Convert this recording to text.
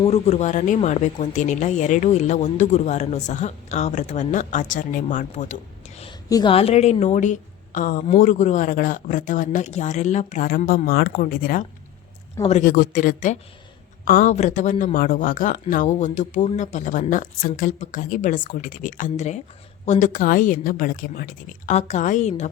3 ಗುರುವಾರನೇ ಮಾಡಬೇಕು ಅಂತೇನಿಲ್ಲ, 2 ಇಲ್ಲ 1 ಗುರುವಾರನೂ ಸಹ ಆ ವ್ರತವನ್ನು ಆಚರಣೆ ಮಾಡ್ಬೋದು. ಈಗ ಆಲ್ರೆಡಿ ನೋಡಿ, 3 ಗುರುವಾರಗಳ ವ್ರತವನ್ನು ಯಾರೆಲ್ಲ ಪ್ರಾರಂಭ ಮಾಡ್ಕೊಂಡಿದ್ದೀರಾ ಅವರಿಗೆ ಗೊತ್ತಿರುತ್ತೆ. ಆ ವ್ರತವನ್ನು ಮಾಡುವಾಗ ನಾವು ಒಂದು ಪೂರ್ಣ ಫಲವನ್ನು ಸಂಕಲ್ಪಕ್ಕಾಗಿ ಬಳಸ್ಕೊಂಡಿದ್ದೀವಿ. ಅಂದರೆ ಒಂದು ಕಾಯಿಯನ್ನು ಬಳಕೆ ಮಾಡಿದ್ದೀವಿ. ಆ ಕಾಯಿಯನ್ನು.